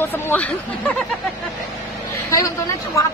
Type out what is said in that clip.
Semua. Kayak untungnya cuma.